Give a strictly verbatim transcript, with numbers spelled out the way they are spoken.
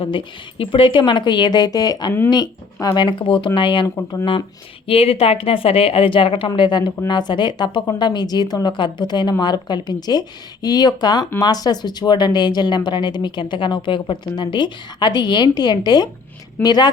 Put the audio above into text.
ఇప్పుడైతే మనకు ఏదైతే అన్నీ వెనక్కిపోతున్నాయి అనుకుంటున్నా, ఏది తాకినా సరే అది జరగటం లేదనుకున్నా సరే, తప్పకుండా మీ జీవితంలో ఒక అద్భుతమైన మార్పు కల్పించి ఈ యొక్క master switch word and angel number అనేది మీకు ఎంతగానో ఉపయోగపడుతుందండి. అది ఏంటి అంటే మిరా.